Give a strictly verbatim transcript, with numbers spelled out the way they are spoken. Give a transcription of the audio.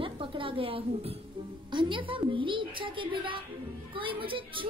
मैं पकड़ा गया हूँ, अन्यथा मेरी इच्छा के बिना कोई मुझे छू।